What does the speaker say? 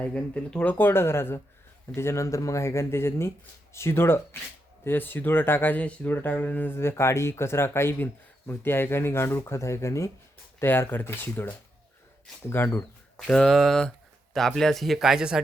आहे का नाही, त्याला थोडं कोरडं करायचं आणि त्याच्यानंतर मग आहे का नाही त्याच्यातनी शिदोडं, त्याच्यात शिदोडं टाकायचे. शिदोडं टाकल्यानंतर ते काडी कचरा काही बिन मग ते आहे का नाही गांडूळ खत आहे का नाही तयार करते शिदोडं गांडूळ. तर तर आपल्या हे कायच्यासाठी.